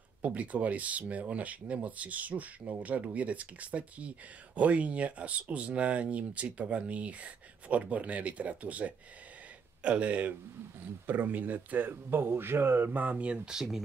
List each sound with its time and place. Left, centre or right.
0.2 s speech: right
12.9 s speech: right